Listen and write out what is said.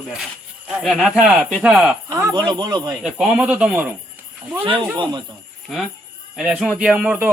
એટલે નાથા પેથા. બોલો બોલો ભાઈ. એ કોમ હતો તમારું? શેવું કોમ હતું? હા, એટલે શું અત્યારે અમારે તો.